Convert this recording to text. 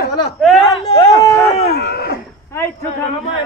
ایتھوں کم۔